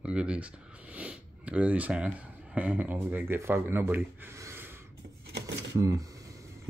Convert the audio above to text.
Look at these. Look at these hands. Look like they fight with nobody.